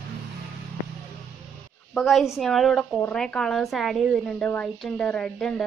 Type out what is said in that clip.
അപ്പോൾ ഗൈസ്, ഞങ്ങളിവിടെ കുറേ കളേഴ്സ് ആഡ് ചെയ്തിട്ടുണ്ട്. വൈറ്റ് ഉണ്ട്, റെഡ് ഉണ്ട്.